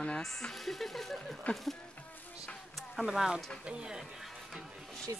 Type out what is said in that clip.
On us. I'm allowed. Yeah. She's